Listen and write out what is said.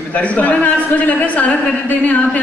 जिम्मेदारी तो आज मुझे लग रहा है सारा क्रेडिट देने आप।